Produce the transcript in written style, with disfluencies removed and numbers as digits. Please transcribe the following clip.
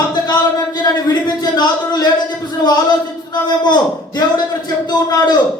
బంధకాల నుంచి నన్ను విడిపించే నాథుడు లేడని చెప్పేసి నువ్వు ఆలోచిస్తున్నావేమో. దేవుడు ఇక్కడ చెప్తూ ఉన్నాడు.